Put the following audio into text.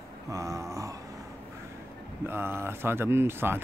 4.4.